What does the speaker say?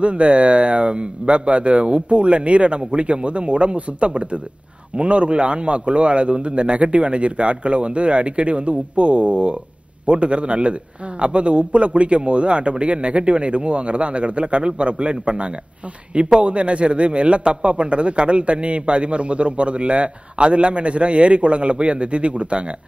இந்த அது உப்பு உள்ள நீரை நம்ம குளிக்கும் போது நம்ம உடம்பு சுத்தப்படுத்துது. முன்னோர்கள் ஆன்மாக்களோ அல்லது வந்து இந்த நெகட்டிவ் எனர்ஜி இருக்க ஆட்களோ வந்து அடிக்கடி வந்து உப்பு போட்டுக்கிறது நல்லது. அப்ப இந்த உப்புல குளிக்கும் போது ஆட்டோமேட்டிக்கா negative energy remove ஆகிறதா அந்த காலத்துல கடல் பரப்புல பண்ணாங்க. இப்போ வந்து என்ன செய்யறது, எல்லாம் தப்பா பண்றது. கடல் தண்ணி இப்ப அதிகமா ரொம்ப தூரம் போறது இல்ல. அது இல்லாம என்ன செய்யறாங்க, ஏரி குளங்களை போய் அந்த திதி கொடுத்தாங்க.